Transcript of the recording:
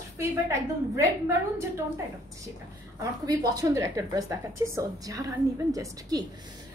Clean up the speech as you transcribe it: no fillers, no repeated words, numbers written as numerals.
Favourite, একদম red maroon যে টোনটা, এটা হচ্ছে সেটা। আমার খুবই পছন্দের একটা ড্রেস দেখাচ্ছি। সো যারা নেবেন জাস্ট কি